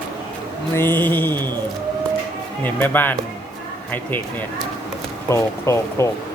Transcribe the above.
นี่ เนี่ยแม่บ้าน ไฮเทคเนี่ย โขลกโขลกโขลก